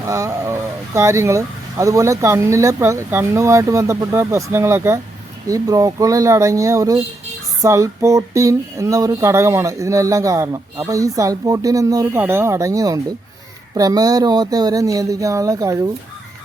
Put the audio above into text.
കാര്യങ്ങൾ, അതുപോലെ കണ്ണുമായിട്ട് ബന്ധപ്പെട്ട പ്രശ്നങ്ങളൊക്കെ ഈ ബ്രോക്കോളിയിൽ അടങ്ങിയ ഒരു സൾപ്പോട്ടീൻ എന്ന ഒരു ഘടകമാണ് ഇതിനെല്ലാം കാരണം. അപ്പോൾ ഈ സൾപ്പോട്ടീൻ എന്നൊരു ഘടകം അടങ്ങിയതുകൊണ്ട് പ്രമേഹ രോഗത്തെ വരെ നിയന്ത്രിക്കാനുള്ള കഴിവ്.